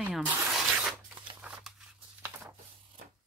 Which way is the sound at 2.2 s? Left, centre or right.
Right.